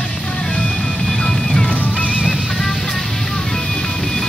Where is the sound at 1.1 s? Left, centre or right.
Left.